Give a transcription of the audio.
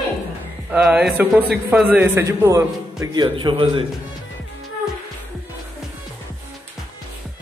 Ah, esse eu consigo fazer, esse é de boa. Aqui, ó, deixa eu fazer.